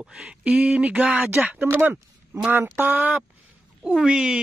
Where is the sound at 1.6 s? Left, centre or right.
Right.